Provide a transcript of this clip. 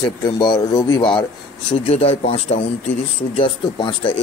September রবিবার, সূর্যোদয় 5টা 29, সূর্যাস্ত 5টা।